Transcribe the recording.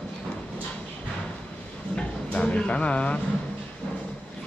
Lagay ka na.